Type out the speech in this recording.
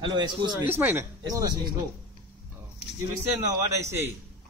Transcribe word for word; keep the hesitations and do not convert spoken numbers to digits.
Hello, excuse me. This mine eh? Excuse me, bro. You listen now what I say.